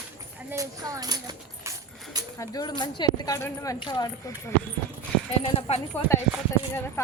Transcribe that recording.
అట్లా చేస్తాం అంటే. అది చూడు, మంచిగా ఇంటికాడ ఉండి మంచిగా వాడుకుంటుంది. ఏదైనా పని పోతే అయిపోతుంది కదా.